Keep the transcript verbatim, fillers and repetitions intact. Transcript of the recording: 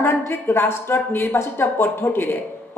গণতান্ত্ৰিক ৰাষ্ট্ৰত নিৰ্বাচিত পদ্ধতিৰে।